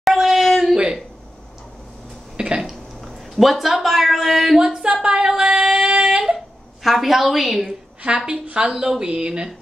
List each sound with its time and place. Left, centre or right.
0.0 s a sound: centre
2.3 s a sound: centre
3.3 s speech: centre
5.0 s female singing: centre
8.0 s a woman's voice: right
8.5 s speech: centre